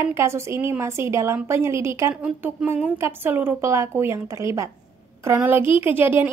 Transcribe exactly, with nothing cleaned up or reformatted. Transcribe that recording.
Kasus ini masih dalam penyelidikan untuk mengungkap seluruh pelaku yang terlibat. Kronologi kejadian.